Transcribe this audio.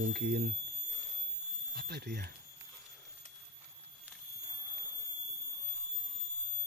Mungkin apa itu ya?